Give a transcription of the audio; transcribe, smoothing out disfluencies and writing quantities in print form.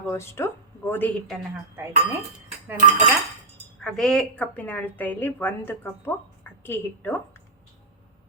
ಆಗುವಷ್ಟು ಗೋಧಿ ಹಿಟ್ಟನ್ನು ಹಾಕ್ತಾಯಿದ್ದೀನಿ. ನಂತರ ಅದೇ ಕಪ್ಪಿನ ಅಳತೆಯಲ್ಲಿ 1 ಕಪ್ಪು ಅಕ್ಕಿ ಹಿಟ್ಟು.